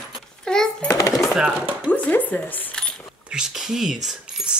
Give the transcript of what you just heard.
What is this? What is that? Whose is this? There's keys.